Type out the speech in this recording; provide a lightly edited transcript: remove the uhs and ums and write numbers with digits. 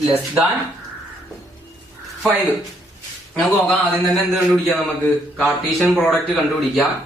Less than 5. നമുക്ക് നോക്കാം. ആദ്യം തന്നെ എന്ത് കണ്ടുപിടിക്കാം? നമുക്ക് കാർട്ടീഷ്യൻ പ്രോഡക്റ്റ് കണ്ടുപിടിക്കാം.